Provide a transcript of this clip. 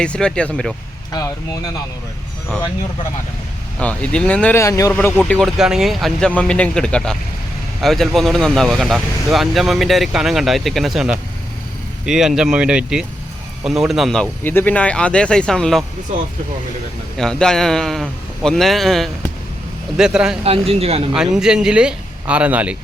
സൈസിൽ വ്യത്യാസം വരുമോ? ആ, ഒരു 300-400 വരും. ഒരു 500 രൂപയുടെ മാറ്റം വരും. ആ, ഇതിൽ നിന്നൊരു 500 രൂപ കൂട്ടി കൊടുക്കുകയാണെങ്കിൽ 5 mmന്റെ നിങ്ങൾക്ക് എടുക്കാം കേട്ടോ. അത് ചിലപ്പോൾ ഒന്നുകൂടി നന്നാവുക. കണ്ട, ഇത് 5 mmന്റെ ഒരു കനം കണ്ട, ഈ തിക്നെസ് കണ്ട, ഈ 5 mmന്റെ വെയിറ്റ് ഒന്നുകൂടി നന്നാവും. ഇത് പിന്നെ അതേ സൈസാണല്ലോ. ഇത് സോഫ്റ്റ് ഫോമിൽ വരുന്നത്. ആ, ഇത് ഒന്ന്, ഇത് എത്ര? 5 ഇഞ്ച് കനം വരും. 5 ഇഞ്ചിൽ 6 4.